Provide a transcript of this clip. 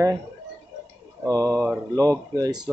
है और लोग इस।